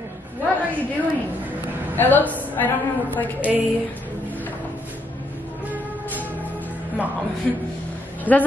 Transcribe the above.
What are you doing? It looks, I don't want to look like a mom. She says.